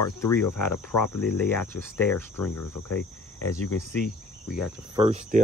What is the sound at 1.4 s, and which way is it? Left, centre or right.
Cricket, centre.